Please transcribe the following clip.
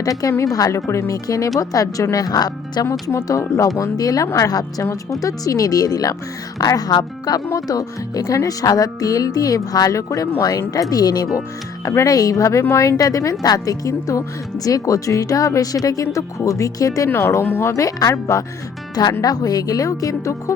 এটাকে আমি ভালো করে মেখে নেব। তার জন্য হাফ চামচ মতো লবণ দিলাম আর হাফ চামচ মতো চিনি দিয়ে দিলাম, আর হাফ কাপ মতো এখানে সাদা তেল দিয়ে ভালো করে ময়নটা দিয়ে নেব। আপনারা এইভাবে ময়নটা দেবেন, তাতে কিন্তু যে কচুরিটা হবে সেটা কিন্তু খুবই খেতে নরম হবে, আর ঠান্ডা হয়ে গেলেও কিন্তু খুব